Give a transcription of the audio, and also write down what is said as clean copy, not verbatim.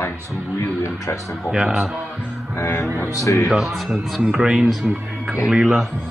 Some really interesting bottles. Yeah. I'd say got some grains and Caol Ila.